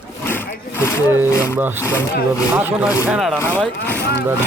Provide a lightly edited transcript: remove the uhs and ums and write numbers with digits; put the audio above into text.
শেষে আমরা আসলাম কীভাবে সেটা বলি। না ভাই। আমরা।